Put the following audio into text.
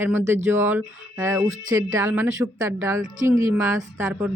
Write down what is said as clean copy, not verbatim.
এর মধ্যে জল, উচ্ছের ডাল মানে শুক্তার ডাল, চিংড়ি মাছ, তারপর।